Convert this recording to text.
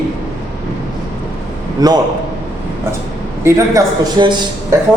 Not. আচ্ছা, এটার কাজ তো শেষ। এখন।